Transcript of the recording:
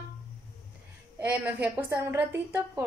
Me fui a acostar un ratito.